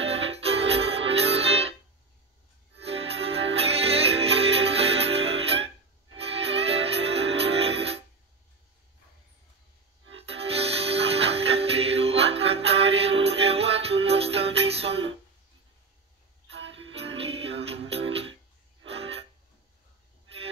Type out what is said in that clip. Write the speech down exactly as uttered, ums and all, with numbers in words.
Abacateiro, acataremos teu ato, nós também somos união.